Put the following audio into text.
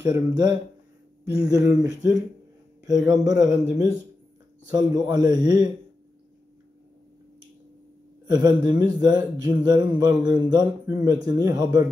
Kerim'de bildirilmiştir. Peygamber Efendimiz sallu aleyhi Efendimiz de cinlerin varlığından ümmetini haberdar.